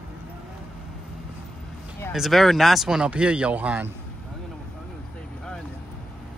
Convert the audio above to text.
Yeah. It's a very nice one up here, Johan. I'm gonna stay behind you.